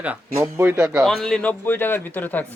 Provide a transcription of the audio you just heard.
90 টাকা। অনলি 90 টাকার ভিতরে থাকছে।